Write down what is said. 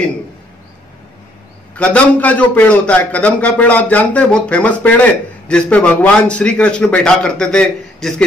कदम का जो पेड़ होता है, कदम का पेड़ आप जानते हैं, बहुत फेमस पेड़ है, जिसपे भगवान श्री कृष्ण बैठा करते थे, जिसके।